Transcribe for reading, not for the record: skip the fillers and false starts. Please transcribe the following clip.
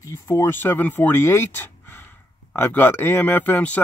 54748. I've got AM, FM